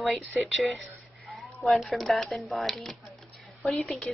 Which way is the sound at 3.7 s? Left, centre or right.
Left.